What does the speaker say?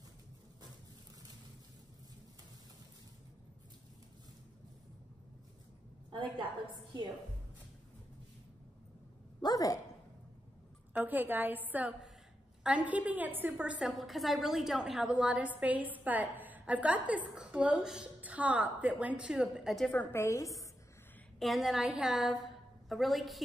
I think that looks cute. Love it. Okay guys, so I'm keeping it super simple because I really don't have a lot of space, but I've got this cloche top that went to a different base, and then I have a really cute